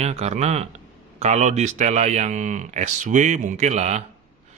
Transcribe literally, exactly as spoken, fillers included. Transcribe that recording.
Karena kalau di Stella yang S W mungkin lah.